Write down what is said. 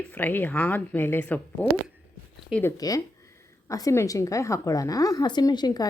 Fry ಆದಮೇಲೆ ಸೊಪ್ಪು, ಇದಕ್ಕೆ ಹಸಿಮೆಣ್ಸಿನ್ಕಾಯಿ ಹಾಕ್ಕೊಳ್ಳೋಣ. ಹಸಿಮೆಣ್ಸಿನ್ಕಾಯಿ.